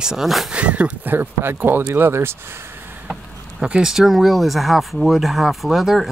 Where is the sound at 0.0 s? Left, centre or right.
Centre.